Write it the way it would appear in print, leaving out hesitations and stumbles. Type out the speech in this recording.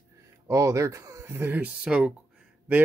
Oh, they're so... They